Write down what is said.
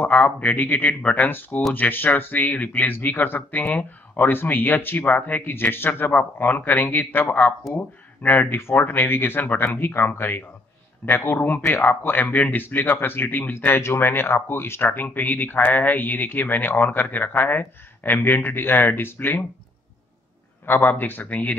आप dedicated buttons को gesture से रिप्लेस भी कर सकते हैं। और इसमें यह अच्छी बात है कि जेस्चर जब आप ऑन करेंगे तब आपको default navigation button भी काम करेगा। डेकोर रूम पे आपको एम्बिएंट डिस्प्ले का फैसिलिटी मिलता है, जो मैंने आपको स्टार्टिंग पे ही दिखाया है। ये देखिए मैंने ऑन करके रखा है एम्बिएंट डिस्प्ले, अब आप देख सकते हैं। ये।